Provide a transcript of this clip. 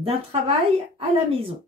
D'un travail à la maison.